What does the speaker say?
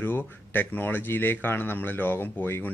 ഒരു ടെക്നോളജിയിലേക്കാണ് നമ്മൾ ലോകം പോയിക്കൊണ്ടിരിക്കുന്നത്.